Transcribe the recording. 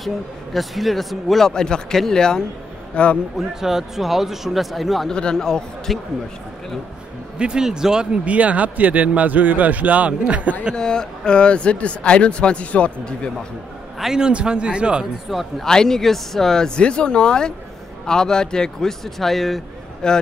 Dass viele das im Urlaub einfach kennenlernen und zu Hause schon das eine oder andere dann auch trinken möchten. Genau. Wie viele Sorten Bier habt ihr denn mal so überschlagen? Mittlerweile sind es 21 Sorten, die wir machen. 21 Sorten? 21 Sorten. Einiges saisonal, aber der größte Teil